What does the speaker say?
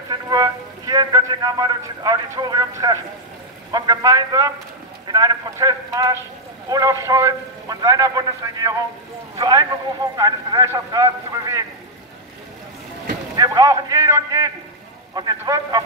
14 Uhr hier in Göttingen am Auditorium treffen, um gemeinsam in einem Protestmarsch Olaf Scholz und seiner Bundesregierung zur Einberufung eines Gesellschaftsrats zu bewegen. Wir brauchen jede und jeden, um den Druck auf